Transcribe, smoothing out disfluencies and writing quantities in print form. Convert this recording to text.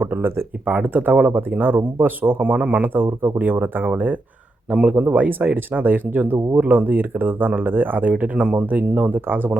பட்டுள்ளது. இப்போ அடுத்த தகவலை பார்த்திங்கன்னா ரொம்ப சோகமான மனத்தை உருக்கக்கூடிய ஒரு தகவல். நம்மளுக்கு வந்து வயசாகிடுச்சுன்னா தயவு செஞ்சு வந்து ஊரில் வந்து இருக்கிறது தான் நல்லது. அதை விட்டுட்டு நம்ம வந்து இன்னும் வந்து காசு பணம்.